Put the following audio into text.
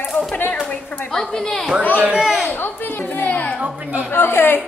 Open it or wait for my birthday? Open it. Birthday. Open it. Open it. Okay.